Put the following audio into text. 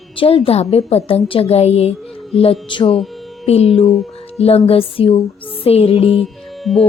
ચલ ધાબે પતંગ ચગાવીએ, લચ્છો, પિલ્લું, લંગસિયું, શેરડી.